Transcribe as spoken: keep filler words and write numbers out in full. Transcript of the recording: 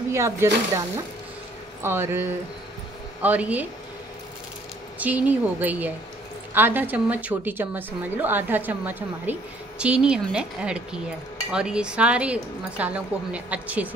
भी आप ज़रूर डालना। और और ये चीनी हो गई है, आधा चम्मच, छोटी चम्मच समझ लो, आधा चम्मच हमारी चीनी हमने ऐड की है। और ये सारे मसालों को हमने अच्छे से।